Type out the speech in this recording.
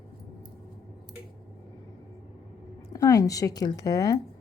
Aynı şekilde.